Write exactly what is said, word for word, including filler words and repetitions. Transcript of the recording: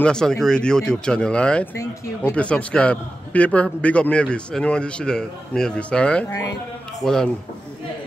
Lasonic Reid YouTube channel, alright? Thank you. Hope you subscribe. Paper, big up Mavis. Anyone that there, Mavis, alright? All right. Well, I'm.